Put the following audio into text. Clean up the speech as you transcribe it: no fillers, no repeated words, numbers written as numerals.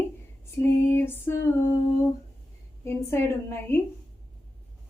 Sleeves inside ఉన్నాయి.